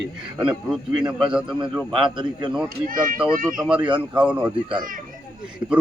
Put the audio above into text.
અને પૃથ્વીને પાછા તમે જો મા તરીકે ન સ્વીકારતા હો તો તમારી અન્ન ખાવાનો અધિકાર જ નથી.